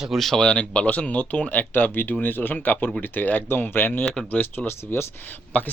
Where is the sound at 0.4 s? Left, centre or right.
Centre.